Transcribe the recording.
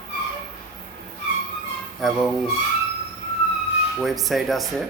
এবং ওয়েবসাইট আছে।